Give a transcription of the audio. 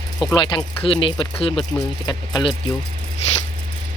600 ทั้งคืนเด้ เบิดคืนเบิดมื้อ จะก็เลิศอยู่